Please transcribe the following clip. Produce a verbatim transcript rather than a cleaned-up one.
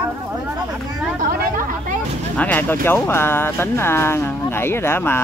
Ở ngay cô chú tính nghỉ để mà.